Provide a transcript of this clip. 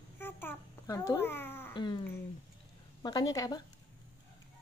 Atap. Mantul? Makannya kayak apa?